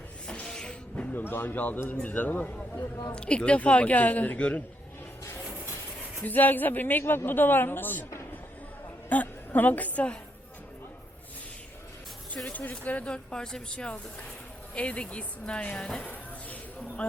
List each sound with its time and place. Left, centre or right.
0.4 s music: centre
1.1 s speech: left
3.2 s speech: left
6.2 s speech: left
7.0 s speech: left
9.0 s a woman's voice: left
12.5 s speech: left
16.0 s a sound: left
17.0 s speech: left